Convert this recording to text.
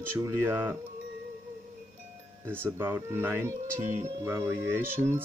Julia is about 90 variations.